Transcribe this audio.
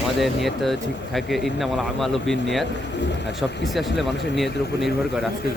আমাদের নিয়তটা ঠিক থাকে, ইন্নামাল আমালু বিন্নিয়াত। সব কিছু আসলে মানুষের নিয়তের উপর নির্ভর করে। আজকে।